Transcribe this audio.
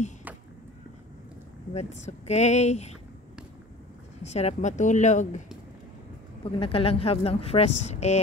But it's okay. Sarap matulog pag nakalanghap ng fresh air.